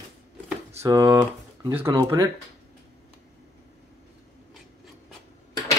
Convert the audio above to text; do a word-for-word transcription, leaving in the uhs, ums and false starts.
So I'm just gonna open it.